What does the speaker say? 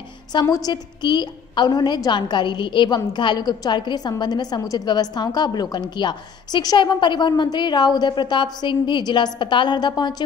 समुचित की उन्होंने जानकारी ली एवं घायलों के उपचार के लिए संबंध में समुचित व्यवस्थाओं का अवलोकन किया। शिक्षा एवं परिवहन मंत्री राव उदय प्रताप सिंह भी जिला अस्पताल हरदा पहुंचे।